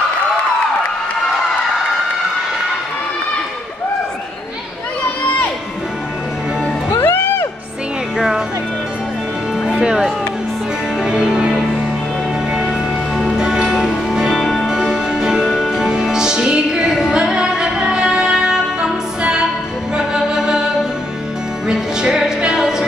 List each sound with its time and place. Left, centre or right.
5.2 s crowd: left
6.9 s music: left
9.7 s music: centre
13.2 s music: centre
14.4 s music: centre
14.7 s music: centre
21.6 s music: centre